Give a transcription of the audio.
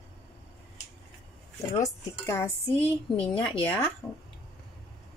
Terus dikasih minyak ya.